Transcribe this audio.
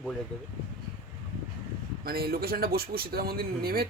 বলে দেবে। মানে লোকেশনটা বোসপুকুর শীতলা মন্দির নেমে।